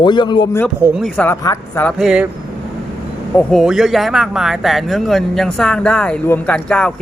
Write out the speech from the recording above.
ยังรวมเนื้อผงอีกสารพัดสารเพ โอ้โห เยอะแยะมากมาย แต่เนื้อเงินยังสร้างได้รวมกัน 9